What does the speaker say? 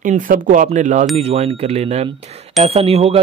इन सब को आपने लाजमी ज्वाइन कर लेना है। ऐसा नहीं होगा।